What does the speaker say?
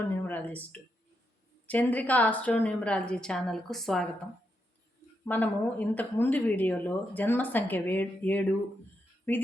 Numerologist Chandrika astro numerology ఛానల్కు స్వాగతం. మనము ఇంతకుముందు వీడియోలో జన్మ సంఖ్య 7, విధి.